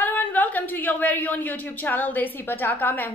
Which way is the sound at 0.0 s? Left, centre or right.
Left.